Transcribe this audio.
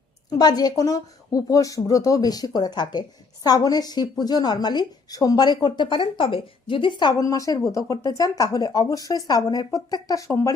বা যে কোনো উপোস ব্রত বেশি করে থাকে। শ্রাবণের শিব পুজো নর্মালি সোমবারে করতে পারেন, তবে যদি শ্রাবণ মাসের ব্রত করতে চান তাহলে অবশ্যই শ্রাবণের প্রত্যেকটা সোমবার।